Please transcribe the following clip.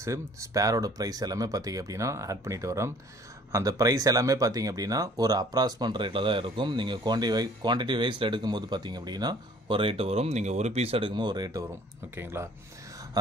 ஸ்பேரோட price எல்லாமே பார்த்திங்க அப்படின்னா ஆட் பண்ணிட்டு வரோம். அந்த ப்ரைஸ் எல்லாமே பார்த்திங்க அப்படின்னா ஒரு அப்ராக்சிமேட் ரேட்டில் தான் இருக்கும். நீங்கள் குவான்டிட்டி வைஸில் எடுக்கும்போது பார்த்திங்க அப்படின்னா ஒரு ரேட்டு வரும். நீங்கள் ஒரு பீஸ் எடுக்கும்போது ஒரு ரேட்டு வரும். ஓகேங்களா?